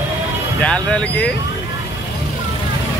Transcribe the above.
గ్యాలరీలకి.